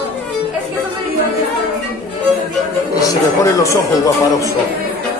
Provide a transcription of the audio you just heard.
Y se me ponen los ojos guaparosos.